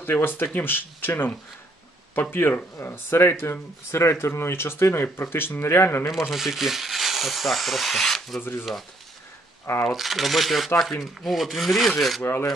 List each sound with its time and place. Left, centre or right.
0.0 s speech: left
6.3 s rub: centre
8.4 s speech: left
9.9 s rub: centre
12.2 s speech: left